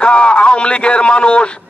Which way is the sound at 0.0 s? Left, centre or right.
Left.